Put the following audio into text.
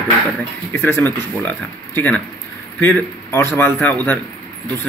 वो करते हैं, इस तरह से मैं कुछ बोला था, ठीक है ना। फिर और सवाल था उधर दूसरे।